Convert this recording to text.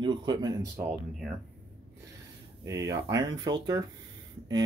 New equipment installed in here. A iron filter.